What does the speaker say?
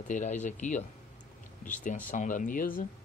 Laterais aqui, ó, de extensão da mesa.